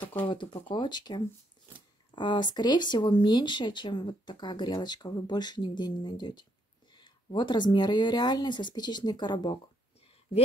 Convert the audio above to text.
Такой вот упаковочке. Скорее всего, меньше, чем вот такая горелочка, вы больше нигде не найдете. Вот размер ее реальный, со спичечный коробок.